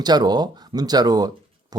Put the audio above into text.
문자로.